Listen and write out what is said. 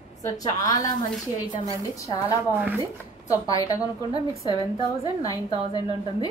So చాలా మంచి item అండి, చాలా బాగుంది. సో బయట కొనుక్కుంటే మీకు 7,000 9,000 ఉంటుంది.